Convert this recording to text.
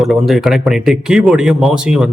வந்து கனெக்ட் பண்ணிட்டு கீபோர்டையும் மவுஸையும் வந்து.